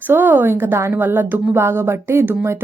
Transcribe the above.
So ఇంకా దానివల్ల దుమ్ము బాగా బట్టి దుమ్ము అయితే.